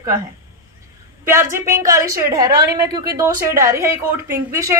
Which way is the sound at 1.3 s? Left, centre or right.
Centre.